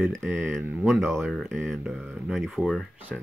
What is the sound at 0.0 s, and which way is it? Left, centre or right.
Speech, centre.